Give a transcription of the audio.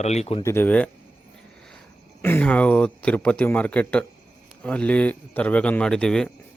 ತರಲಿಕ್ಕೆ ಹೊಂಟಿದ್ದೇವೆ. ನಾವು ತಿರುಪತಿ ಮಾರ್ಕೆಟ್ ಅಲ್ಲಿ ತರಬೇಕಂತ ಮಾಡಿದ್ದೀವಿ.